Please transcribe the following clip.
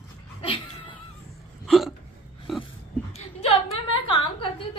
जब मैं काम करती हूँ।